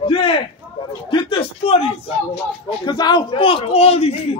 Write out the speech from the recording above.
Yeah, get this footage, cause I'll fuck all these.